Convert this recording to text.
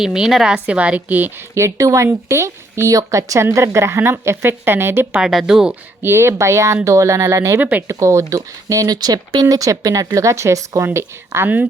మీనరాశి వారికి ఎటువంటి ఈ యొక్క చంద్రగ్రహణం ఎఫెక్ట్ అనేది పడదు. ఏ భయాందోళనలు అనేవి పెట్టుకోవద్దు. నేను చెప్పింది చెప్పినట్లుగా చేసుకోండి.